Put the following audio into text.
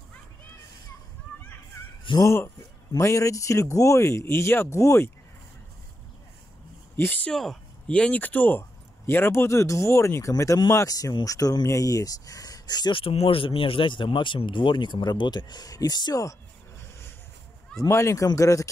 Но мои родители гои, и я гой. И все. Я никто. Я работаю дворником, это максимум, что у меня есть. Все, что может меня ждать, это максимум дворником работы. И все. В маленьком городке.